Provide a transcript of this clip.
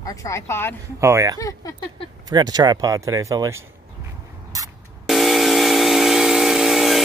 Our tripod. Oh yeah. Forgot the tripod today, fellas.